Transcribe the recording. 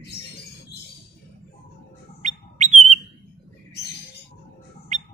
(no speech)